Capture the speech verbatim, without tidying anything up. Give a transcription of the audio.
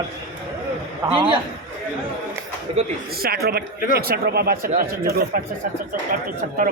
हाँ, साठ रुपये, इकसठ रुपये, बासठ, तिरसठ, चौसठ, पासष्ट, सहासष्ट, सत्तर, सत्तर.